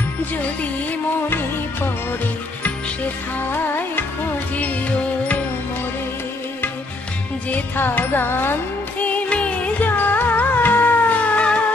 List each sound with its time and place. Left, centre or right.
3.4 s music: left
7.4 s music: left
9.0 s music: centre